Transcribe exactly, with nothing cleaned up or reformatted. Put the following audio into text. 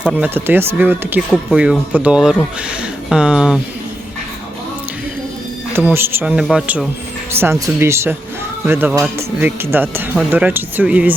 Оформити, то я собі отакі купую по долару, а, тому що не бачу сенсу більше видавати, викидати. От, до речі, цю і.